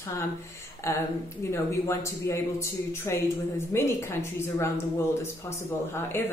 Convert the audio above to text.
Time, we want to be able to trade with as many countries around the world as possible. However,